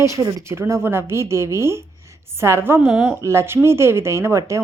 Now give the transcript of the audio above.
పరమేశ్వరుడు చిరునవ్వు నవ్వి, దేవి, సర్వము లక్ష్మీదేవి దయను బట్టే.